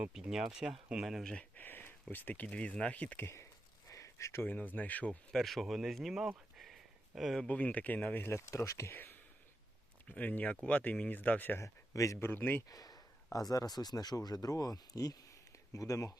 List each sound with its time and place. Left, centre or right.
0.1 s speech: centre
1.2 s speech: centre
3.2 s speech: left
3.8 s a sound: left
4.4 s speech: left
5.3 s speech: centre
7.4 s speech: left
8.2 s speech: left
8.9 s speech: left
10.1 s speech: left
11.6 s speech: left
12.1 s speech: left
12.6 s a sound: left
13.5 s speech: left